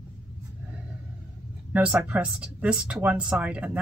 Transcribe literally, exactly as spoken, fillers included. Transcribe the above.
Notice I pressed this to one side and